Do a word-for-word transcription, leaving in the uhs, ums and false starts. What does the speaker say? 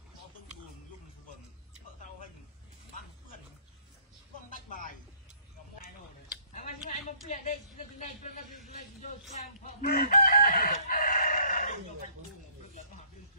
មកទៅយំយំស្វឹងបើត្រូវហើយបានពឿនបងដាច់បាយក៏មកនោះ ហើយមកថ្ងៃមកពីដេកនេះថ្ងៃព្រឹកទៅយកស្លាមផក។